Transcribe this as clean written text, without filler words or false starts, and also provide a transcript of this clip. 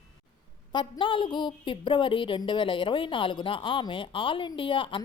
14 ఫిబ్రవరి 2024న ఆమె all India.